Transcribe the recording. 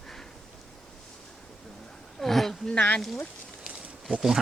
เออ นานจริงเว้ย โอ้คง